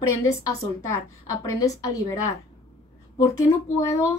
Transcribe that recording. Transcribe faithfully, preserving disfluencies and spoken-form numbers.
Aprendes a soltar, aprendes a liberar. ¿Por qué no puedo?